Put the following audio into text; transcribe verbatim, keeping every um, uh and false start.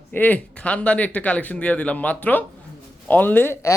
এ খানদানি একটা কালেকশন দিয়ে দিলাম মাত্র অনলি।